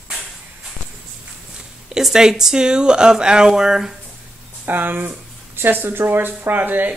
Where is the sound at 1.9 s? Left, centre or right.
Centre.